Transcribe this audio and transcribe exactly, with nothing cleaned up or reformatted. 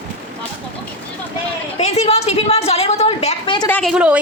Pencil box, tiffin box, জলের বোতল, bag পেয়েছে দেখ এগুলো।